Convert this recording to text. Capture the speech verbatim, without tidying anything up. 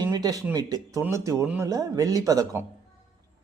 Invitation மீட்டு தொண்ணூற்றி ஒன்றில் வெள்ளி பதக்கம்.